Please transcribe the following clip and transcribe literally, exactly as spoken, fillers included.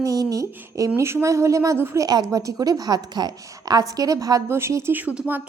নিইনি। এমনি সময় হলে মা দুপুরে এক বাটি করে ভাত খায়। আজকের ভাত বসিয়েছি শুধুমাত্র।